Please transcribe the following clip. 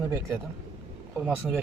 Bekledim. Kurumasını.